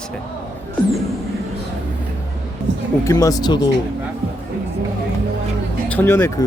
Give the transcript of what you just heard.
옷깃만 스쳐도 천년의 그.